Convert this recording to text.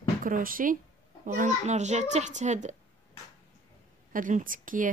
كروشي وغنرجع تحت هاد المتكيه.